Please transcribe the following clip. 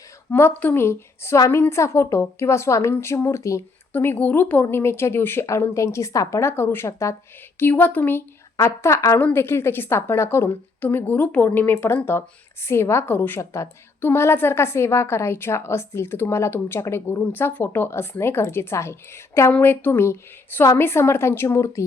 मग तुम्ही स्वामींचा फोटो किंवा स्वामींची मूर्ती तुम्ही गुरुपौर्णिमेच्या दिवशी आणून त्यांची स्थापना करू शकतात किंवा तुम्ही आत्ता आणून देखील त्याची स्थापना करून तुम्ही गुरुपौर्णिमेपर्यंत सेवा करू शकतात. तुम्हाला जर का सेवा करायच्या असतील तर तुम्हाला तुमच्याकडे गुरूंचा फोटो असणे गरजेचं आहे. त्यामुळे तुम्ही स्वामी समर्थांची मूर्ती.